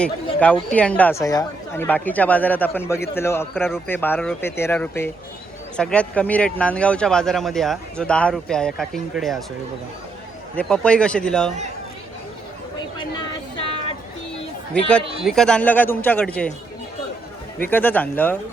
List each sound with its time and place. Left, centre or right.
0.7 s speech: centre
10.6 s speech: centre
13.6 s a sound: centre
14.8 s speech: centre
17.6 s speech: centre